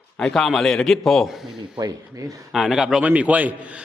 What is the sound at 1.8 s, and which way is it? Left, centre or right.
Speech, right.